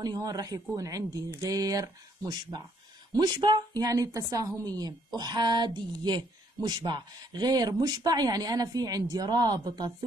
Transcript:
هون راح يكون عندي غير مشبع. مشبع يعني تساهمية أحادية مشبع، غير مشبع يعني أنا في عندي رابطة.